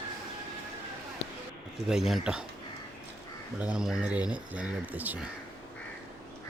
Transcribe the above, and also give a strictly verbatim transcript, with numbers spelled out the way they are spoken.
Work കഴിഞ്ഞാട്ടോ. ഇവിടെ അങ്ങനെ മൂന്ന് ലൈന് ജനലെടുത്ത് വെച്ചു.